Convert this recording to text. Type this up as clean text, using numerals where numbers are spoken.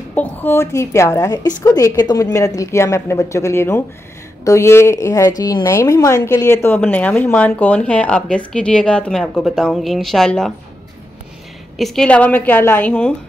बहुत ही प्यारा है। इसको देख के तो मुझे मेरा दिल किया मैं अपने बच्चों के लिए लूँ। तो ये है जी नए मेहमान के लिए। तो अब नया मेहमान कौन है आप गेस कीजिएगा, तो मैं आपको बताऊंगी इंशाल्लाह। इसके अलावा मैं क्या लाई हूँ,